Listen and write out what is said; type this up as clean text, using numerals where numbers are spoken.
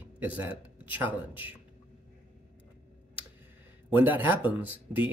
is at challenge. When that happens, the